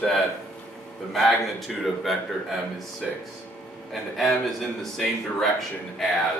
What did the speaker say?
That the magnitude of vector m is 6, and m is in the same direction as